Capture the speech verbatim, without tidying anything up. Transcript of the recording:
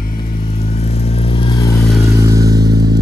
(no speech)